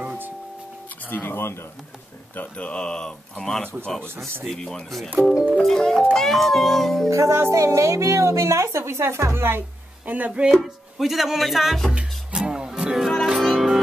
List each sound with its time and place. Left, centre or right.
0.0 s music: right
1.0 s speech: left
2.5 s speech: centre
7.1 s a woman's voice: right
10.0 s speech: right
10.5 s speech: centre
11.9 s music: centre
13.0 s music: centre